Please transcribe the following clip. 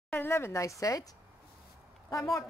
11, they said. That might